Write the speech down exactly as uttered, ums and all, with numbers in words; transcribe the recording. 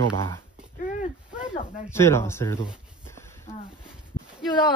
有吧？这是最冷的时候。最冷四十度。嗯，又到了。